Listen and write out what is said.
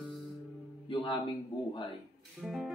yung aming buhay.